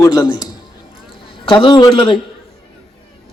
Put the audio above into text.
उघडलं नाही, खातंच उघडलं नाही.